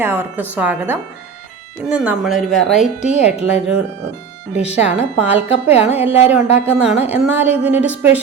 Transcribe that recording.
എല്ലാവർക്കും സ്വാഗതം. ഇന്ന് നമ്മളൊരു വെറൈറ്റി ആയിട്ടുള്ളൊരു ഡിഷാണ്, പാൽക്കപ്പയാണ്. എല്ലാവരും ഉണ്ടാക്കുന്നതാണ്. എന്നാൽ ഇതിനൊരു സ്പെഷ്യൽ.